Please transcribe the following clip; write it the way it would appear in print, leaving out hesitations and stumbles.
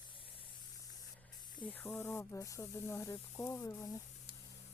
І хвороби, особливо грибкові, вони.